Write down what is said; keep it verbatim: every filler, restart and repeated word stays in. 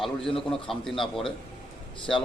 আলুর জন্য কোনো খামতি না পড়ে, সে আলু।